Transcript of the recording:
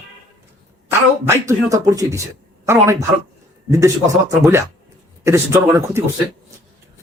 তারাও দায়িত্বহীনতার পরিচয় দিছে। তারা অনেক ভারত বিদ্বেষী কথাবার্তা বলিয়া এদেশের জনগণের ক্ষতি করছে।